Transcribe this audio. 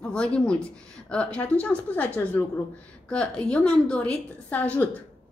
Voi de mulți. Și atunci am spus acest lucru, că eu mi-am dorit să ajut.